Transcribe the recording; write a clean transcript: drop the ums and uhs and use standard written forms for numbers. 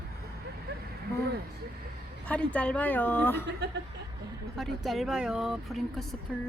팔이 짧아요. 팔이 짧아요. 프링크스.